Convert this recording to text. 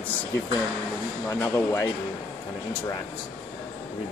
Give them another way to kind of interact with.